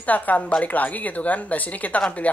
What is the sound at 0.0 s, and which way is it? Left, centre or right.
Speech, left.